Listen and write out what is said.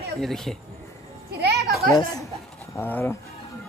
ये देखिए प्लस और।